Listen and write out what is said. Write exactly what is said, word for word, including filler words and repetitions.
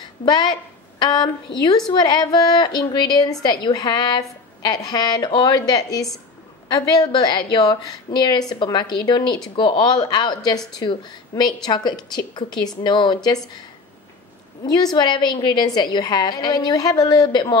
But um, use whatever ingredients that you have at hand or that is available at your nearest supermarket. You don't need to go all out just to make chocolate chip cookies. No, just use whatever ingredients that you have. And when you have a little bit more